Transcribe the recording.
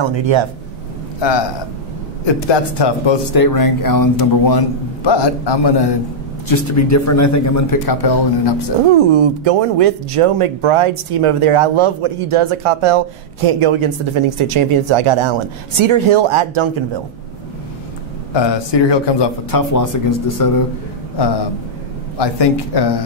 Who do you have? That's tough. Both state rank, Allen's number one. But I'm going to, just to be different, I think I'm going to pick Coppell in an upset. Ooh, going with Joe McBride's team over there. I love what he does at Coppell. Can't go against the defending state champions. I got Allen. Cedar Hill at Duncanville. Cedar Hill comes off a tough loss against DeSoto. I think